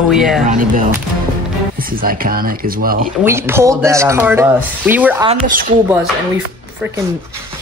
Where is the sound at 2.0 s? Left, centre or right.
Right.